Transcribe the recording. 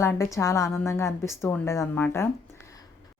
అంటే చాలా ఆనందంగా అనిపిస్తూ ఉండేదన్నమాట.